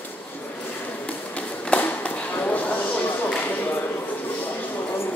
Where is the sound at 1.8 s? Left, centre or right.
Left.